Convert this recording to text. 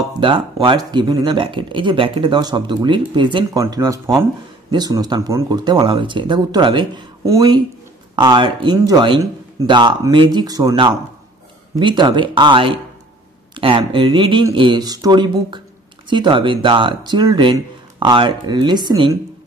Of the words given in the bracket. এই যে ব্র্যাকেটে দেওয়া শব্দগুলির present continuous form দিয়ে শূন্যস্থান পূরণ করতে বলা হয়েছে। দেখো, উত্তর হবে, "We are enjoying the magic show now." বিতে হবে, "I am reading a story book." সিতে হবে, "The children are listening."